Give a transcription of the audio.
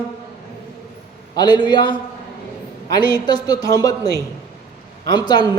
Hallelujah. आणि इथंच तो थांबत नाही. आमचा.